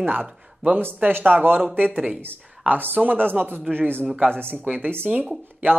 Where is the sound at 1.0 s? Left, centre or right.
Right.